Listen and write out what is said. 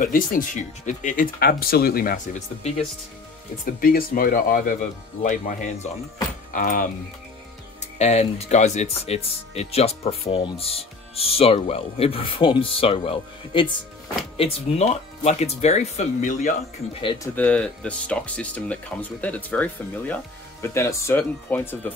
But this thing's huge. It's absolutely massive. It's the biggest motor I've ever laid my hands on. And guys, it just performs so well. It performs so well. It's not like, it's very familiar compared to the stock system that comes with it. It's very familiar, but then at certain points of the